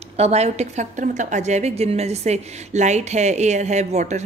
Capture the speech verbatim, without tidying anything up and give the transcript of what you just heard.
Abiotic factor मतलब अजैविक, जिनमें जैसे लाइट है, एयर है, वाटर।